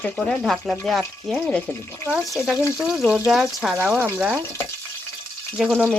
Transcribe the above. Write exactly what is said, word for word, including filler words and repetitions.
করে ঢাকনা দিয়ে আটকিয়ে রেখে দেবো। বাস, এটা কিন্তু রোজা ছাড়াও আমরা যে কোনো।